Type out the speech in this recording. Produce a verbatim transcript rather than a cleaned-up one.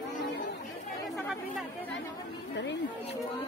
Sa kabila din, ano? Tara.